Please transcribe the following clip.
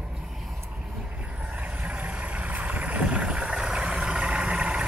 (no speech)